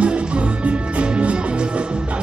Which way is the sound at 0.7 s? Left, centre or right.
Right.